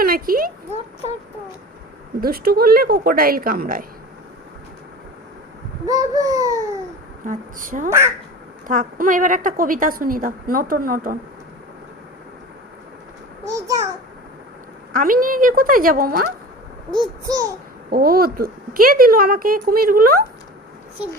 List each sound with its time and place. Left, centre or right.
0.0 s a sound: right
2.2 s a woman's voice: right
5.8 s speech: centre
7.3 s a woman's voice: right
7.9 s a child's voice: centre
8.6 s a woman's voice: right
14.9 s a woman's voice: right
16.9 s a child's voice: centre
17.9 s a woman's voice: right